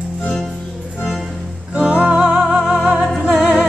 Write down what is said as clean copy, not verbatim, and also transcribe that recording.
God bless.